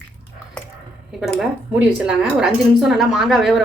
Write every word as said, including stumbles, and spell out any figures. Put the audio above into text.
இப்போ நம்ம மூடி வச்சிடலாங்க. ஒரு அஞ்சு நிமிஷம் நல்லா மாங்காய் வேகிற.